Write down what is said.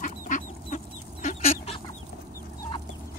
(no speech)